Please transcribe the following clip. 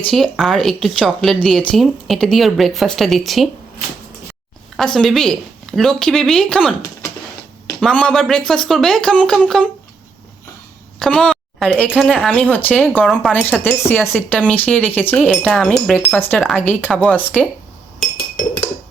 আর একটু চকলেট দিয়েছি, এটা দিয়ে ওর ব্রেকফাস্টটা দিচ্ছি। আসুন বেবি, লক্ষ্মী বেবি, খামন, মাম্মা আবার ব্রেকফাস্ট করবে, খাম খাম খাম খাম। আর এখানে আমি হচ্ছে গরম পানির সাথে চিয়া সিডটা মিশিয়ে রেখেছি, এটা আমি ব্রেকফাস্টের আগেই খাবো আজকে।